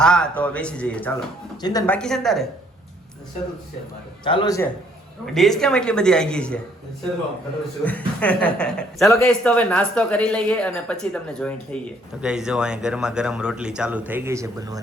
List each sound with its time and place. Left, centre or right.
0.0 s a man's voice: centre
2.0 s speech: centre
4.2 s a man's voice: centre
5.2 s speech: centre
7.9 s speech: centre